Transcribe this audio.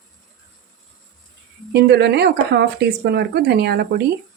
ఇందులోనే ఒక half tea spoon వరకు ధనియాల పొడి.